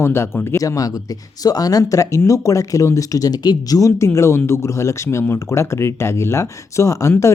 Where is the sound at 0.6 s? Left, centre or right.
Left.